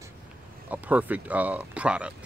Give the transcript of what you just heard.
A perfect product.